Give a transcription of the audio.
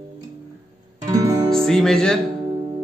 C major.